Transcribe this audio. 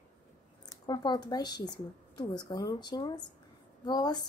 Com ponto baixíssimo, duas correntinhas, vou laçar.